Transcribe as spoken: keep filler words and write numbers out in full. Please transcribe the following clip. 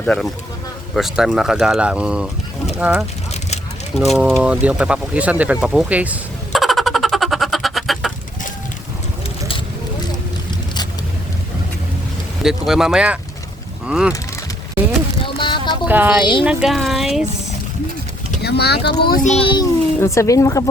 First time nakagala ang ah, no, di yung papapukisan, di pagpapukis. Date ko kayo mamaya. Mm. Hello mga kabusing. Kain na, guys. Hello mga kabusing. Sabihin mo.